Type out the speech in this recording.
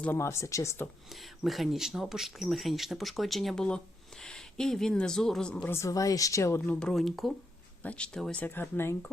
Зламався чисто механічне пошкодження було. І він внизу розвиває ще одну бруньку. Бачите, ось як гарненько.